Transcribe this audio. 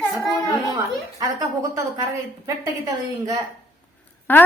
ಅದಕ್ಕ ಹೋಗುತ್ತದು ಕರಗ ಪೆಟ್ಟಾಗಿತ್ತದು ಹಿಂಗ.